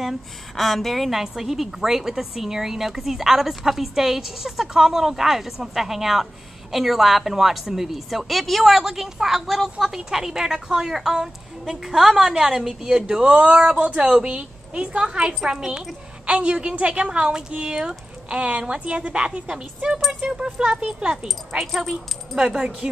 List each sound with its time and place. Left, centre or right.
0.6 s a woman's voice: centre
16.3 s a woman's voice: right
21.5 s a woman's voice: centre
22.3 s a woman's voice: centre
22.6 s a woman's voice: right